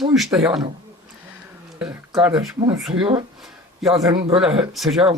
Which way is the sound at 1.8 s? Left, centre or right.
Centre.